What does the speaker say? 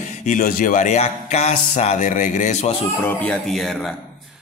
Y los llevaré a casa de regreso a su propia tierra.